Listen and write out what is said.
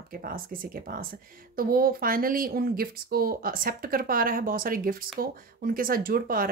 आपके पास, किसी के पास, तो वो फाइनली उन गिफ्ट्स को एक्सेप्ट कर पा रहा है, बहुत सारे गिफ्ट्स को, उनके साथ जुड़ पा रहा।